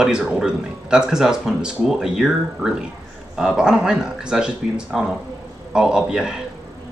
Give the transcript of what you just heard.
Buddies are older than me. That's because I was put into school a year early. But I don't mind that, because that just means, I don't know, I'll be a